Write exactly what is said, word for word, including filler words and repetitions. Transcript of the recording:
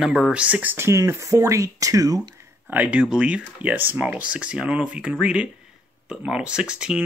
Number sixteen forty-two, I do believe. Yes, model sixteen. I don't know if you can read it, but model sixteen.